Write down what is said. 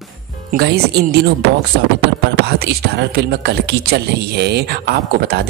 Guys, इन दिनों box office पर Prabhas starrer film कल्कि चल रही है। आपको बता दें।